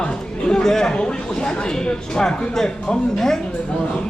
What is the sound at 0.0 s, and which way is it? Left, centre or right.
Speech, left.